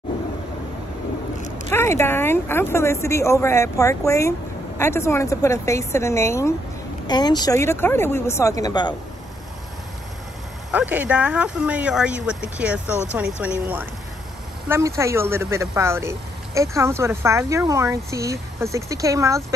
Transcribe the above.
Hi Don, I'm Felicity over at Parkway. I just wanted to put a face to the name and show you the car that we was talking about. Okay Don, how familiar are you with the Kia Soul 2021? Let me tell you a little bit about it. It comes with a 5-year warranty for 60K miles.